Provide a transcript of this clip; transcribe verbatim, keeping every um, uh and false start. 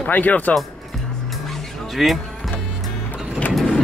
Panie kierowco. Drzwi.